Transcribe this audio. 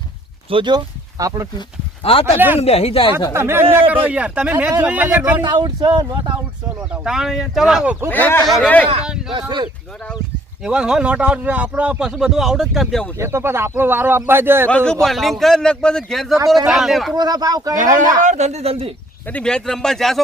જોજો આપણો ટીમ. હા, તો ગુણ બેહી જાય છે. તમે અન્યાય કરો યાર, તમે મેચ જોઈએ યાર. Not out છે, not out છે, not out. તાણ યાર, ચલો. એવા હો not out, આપણો પછી બધું આઉટ જ કરી દેવું છે. એ તો પછી આપણો વારો આપવા દે એ તો. વગુ બોલિંગ કર નક પછી ઘેર જતો રહો તાર લેવા. કૂતરો છે ભાવ કઈ હેડો, હેડો, જલ્દી જલ્દી. એની મેચ રમવા જાશો.